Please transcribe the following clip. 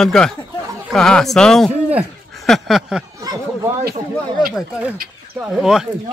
Com a ração. Ó.